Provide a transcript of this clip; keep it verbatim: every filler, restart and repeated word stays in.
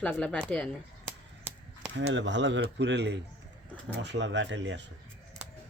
মশলাগুলো বাটে আনে। আমি এলে ভালো করে কুড়ে লি, মশলা ব্যাটে লিয়ে আসো।